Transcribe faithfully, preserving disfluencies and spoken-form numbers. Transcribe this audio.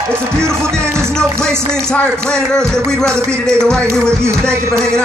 It's a beautiful day and there's no place on the entire planet Earth that we'd rather be today than right here with you. Thank you for hanging out.